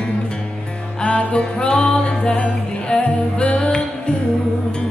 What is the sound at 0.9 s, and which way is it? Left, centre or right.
Music, left.